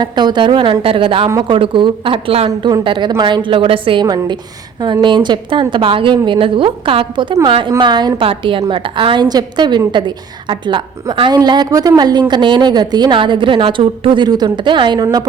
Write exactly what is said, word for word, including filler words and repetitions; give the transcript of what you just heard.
Connect అవుతారు అని అంటారు కదా, అమ్మ కొడుకు అట్లా అంటూ ఉంటారు కదా. మా ఇంట్లో కూడా సేమ్ అండి. నేను చెప్తే అంత బాగా ఏం వినదు, కాకపోతే మా మా ఆయన పార్టీ అనమాట. ఆయన చెప్తే వింటది అట్లా. ఆయన లేకపోతే మళ్ళీ ఇంకా నేనే గతి, నా దగ్గరే నా చుట్టూ తిరుగుతుంటుంది. ఆయన ఉన్నప్పుడు.